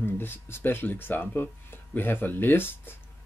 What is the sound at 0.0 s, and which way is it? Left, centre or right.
Speech, left.